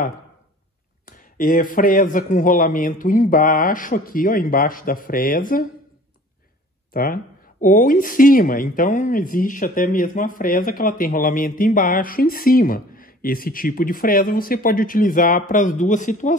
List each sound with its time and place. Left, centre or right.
1.0 s speech: left
6.9 s speech: left